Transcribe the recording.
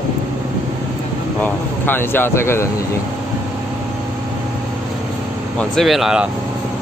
哦，看一下这个人已经往这边来了。